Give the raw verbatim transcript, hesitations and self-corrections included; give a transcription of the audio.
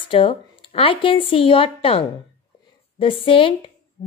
I can see your tongue. The saint.